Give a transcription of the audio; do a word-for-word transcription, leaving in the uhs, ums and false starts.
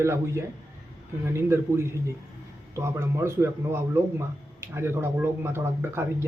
વહેલા હોઈ જાય, કેમ કે નીંદર પૂરી થઈ ગઈ. તો આપણે મળશું એક નવા વ્લોગમાં. આજે થોડાક વ્લોગમાં થોડાક ડખા થઈ ગયા.